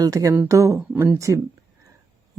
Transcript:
హెల్త్కి ఎంతో మంచి.